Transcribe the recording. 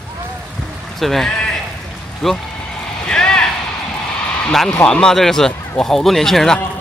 这边哟，男团吗？这个是，哇，好多年轻人啊。